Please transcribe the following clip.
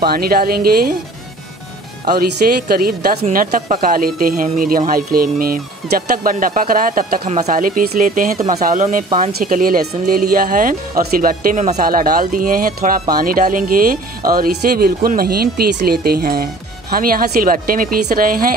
पानी डालेंगे और इसे करीब 10 मिनट तक पका लेते हैं medium high flame में। जब तक बंडा पक रहा है तब तक हम मसाले पीस लेते हैं। तो मसालों में 5-6 कली लहसुन ले लिया है और सिलबट्टे में मसाला डाल दिए हैं। थोड़ा पानी डालेंगे और इसे बिल्कुल महीन पीस लेते हैं। हम यहाँ सिलबट्टे में पीस रहे हैं।